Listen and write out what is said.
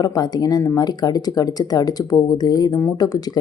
அப்புறம் பார்த்தீங்கன்னா இந்த மாதிரி கடிச்சு கடிச்சு தடிச்சு போகுது. இது மூட்டைப்பூச்சி.